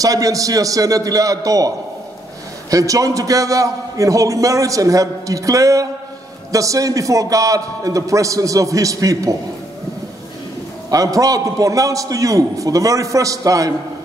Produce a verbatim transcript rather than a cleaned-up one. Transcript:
Sabian Sia Seneti Lea'atoa have joined together in holy marriage and have declared the same before God in the presence of His people. I am proud to pronounce to you for the very first time.